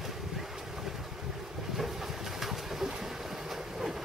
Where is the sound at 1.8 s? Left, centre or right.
Centre.